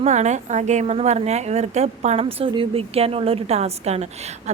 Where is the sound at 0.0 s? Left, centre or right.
Right.